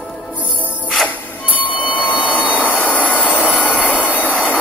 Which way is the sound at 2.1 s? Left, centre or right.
Right.